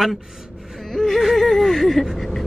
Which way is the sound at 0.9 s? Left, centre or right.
Centre.